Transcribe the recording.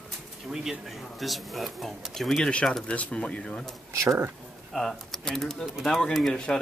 Can we get this? Can we get a shot of this from what you're doing? Sure. Andrew, now we're going to get a shot.